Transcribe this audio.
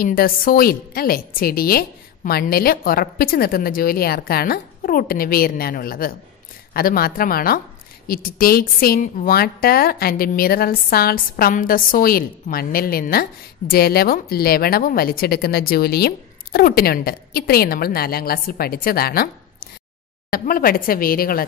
In the soil, അല്ലേ? ചെടിയെ മണ്ണിൽ ഉറപ്പിച്ചു നിർത്തുന്ന ജോലി ആർക്കാണ്? റൂട്ടിന്, വേരിനാണുള്ളത്. അത് മാത്രമാണോ? It takes in water and mineral salts from the soil. മണ്ണിൽ നിന്ന് ജലവും ലവണവും വലിച്ചെടുക്കുന്ന ജോലിയും റൂട്ടിനുണ്ട്. ഇത്രയും നമ്മൾ നാലാം ക്ലാസ്സിൽ പഠിച്ചതാണ്. നമ്മൾ പഠിച്ച വേരുകളൊക്കെ.